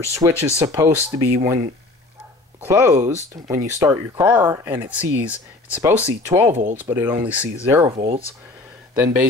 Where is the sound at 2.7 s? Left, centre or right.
Centre.